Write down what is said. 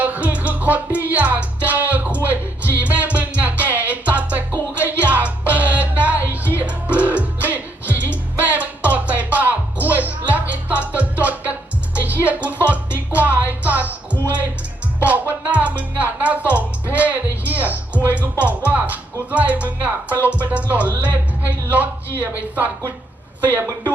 คือคนที่อยากเจอคุยหีแม่มึงอะแก่ไอ้สัตว์แต่กูก็อยากเปิดนะไอ้เหี้ยบลื้อนี่หีแม่มึงตดใส่ปากคุยแรปไอ้สัตว์จนๆกันไอ้เหี้ยกูสดดีกว่าไอ้สัตว์คุยบอกว่าหน้ามึงอะน่าสมเพชไอ้เหี้ยคุยกูบอกว่ากูไล่มึงอะไปลงไปถนนเล่นให้รถเหยียบไอ้สัตว์กูเสียมึงด้วย